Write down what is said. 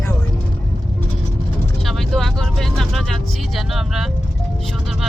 সবাই দোয়া করবেন, আমরা যাচ্ছি যেন আমরা সুন্দরভাবে।